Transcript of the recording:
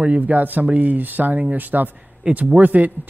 Where you've got somebody signing your stuff, it's worth it.